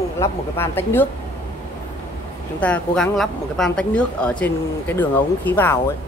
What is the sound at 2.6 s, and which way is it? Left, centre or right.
Speech, centre.